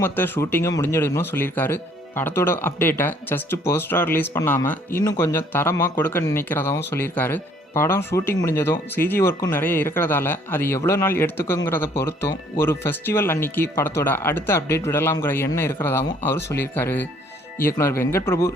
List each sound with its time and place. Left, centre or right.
0.0 s speech: centre